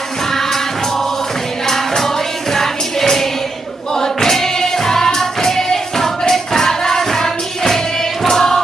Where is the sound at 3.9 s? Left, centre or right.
Centre.